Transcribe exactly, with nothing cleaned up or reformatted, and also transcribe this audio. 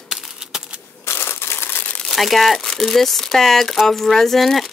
I got this bag of resin.